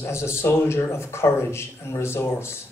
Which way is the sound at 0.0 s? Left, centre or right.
Left.